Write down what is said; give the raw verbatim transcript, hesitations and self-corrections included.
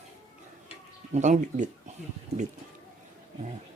มันต้องบิด บิด อ่า